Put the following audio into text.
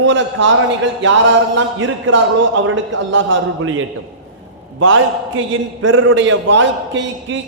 மூல காரணிகள் யாரெல்லாம் இருக்கிறார்களோ அவர்களுக்கு அல்லாஹ் அருள் புரியட்டும். வாழ்க்கையின் பிறருடைய வாழ்க்கைக்கு.